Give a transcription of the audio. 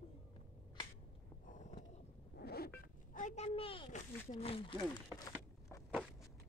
Ultraman. Ultraman.